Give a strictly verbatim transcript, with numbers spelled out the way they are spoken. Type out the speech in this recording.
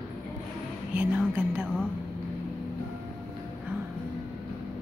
Ayan oh, ang ganda oh. Ah.